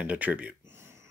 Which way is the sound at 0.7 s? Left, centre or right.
Right.